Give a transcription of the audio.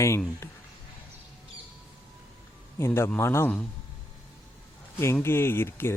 Mind. இந்த மனம் எங்கே இருக்கிறது?